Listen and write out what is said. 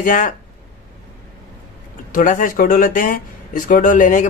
यहाँ थोड़ा सा स्क्रॉल डाउन लेते हैं। स्क्रॉल डाउन लेने के